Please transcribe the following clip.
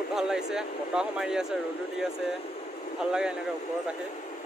ভাল লাগিছে, বতাহো মাৰি আছে, ৰ'দো দি আছে, ভাল লাগে এনেকৈ ওপৰত আহি।